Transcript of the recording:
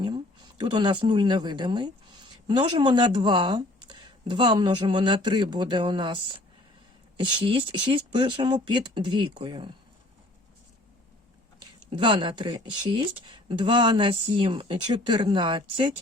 Тут у нас 0 невидимий. Множимо на 2. 2 множимо на 3 буде у нас 6. 6 пишемо під двійкою. 2 на 3 – 6, 2 на 7 – 14.